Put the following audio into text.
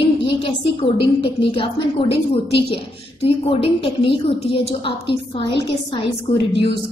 ये एक ऐसी कोडिंग टेक्निक है। हफमैन कोडिंग होती क्या है? तो ये कोडिंग टेक्निक होती है जो आपकी फाइल के साइज को रिड्यूस।